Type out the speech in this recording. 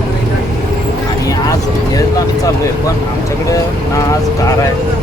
आणि आज मिरजला आम्ही चाललो आहे, पण आमच्याकडं ना आज कार आहे.